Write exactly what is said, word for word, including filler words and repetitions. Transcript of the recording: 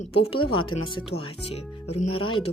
Повпливати на ситуацію. Руна Райдо.